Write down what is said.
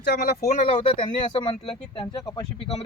मला फोन आला होता, त्यांनी असं म्हटलं की त्यांच्या कपाशी पिकामध्ये.